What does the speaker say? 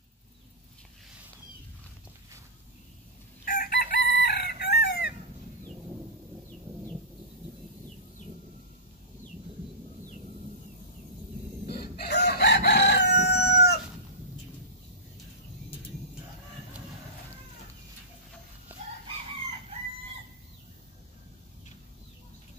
(no speech)